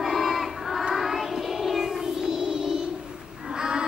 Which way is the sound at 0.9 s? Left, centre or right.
Centre.